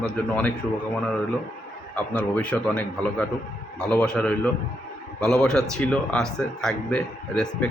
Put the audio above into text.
জন্য অনেক শুভকামনা রইল। আপনার ভবিষ্যৎ অনেক ভালো কাটুক, ভালোবাসা রইল, ভালোবাসা ছিল, আছে, থাকবে, রেসপেক্ট।